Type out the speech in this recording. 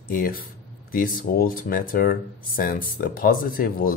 If this voltmeter sends the positive